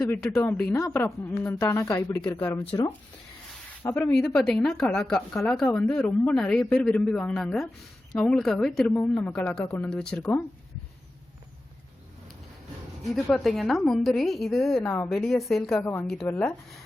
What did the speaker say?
விட்டுட்டோம் அப்படின்னா அப்புறம் தானாக காய் பிடிக்கிறதுக்கு ஆரம்பிச்சிரும். அப்புறம் இது பார்த்தீங்கன்னா கலாக்கா. கலாக்கா வந்து ரொம்ப நிறைய பேர் விரும்பி வாங்கினாங்க. அவங்களுக்காகவே திரும்பவும் நம்ம கலாக்கா கொண்டு வந்து வச்சுருக்கோம். இது பார்த்தீங்கன்னா முந்திரி. இது நான் வெளியே சேல்க்காக வாங்கிட்டு வரல.